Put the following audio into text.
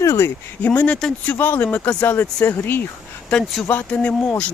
І ми не танцювали, ми казали, це гріх, танцювати не можна.